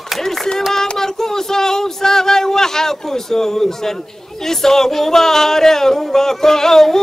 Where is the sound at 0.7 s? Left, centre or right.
Centre.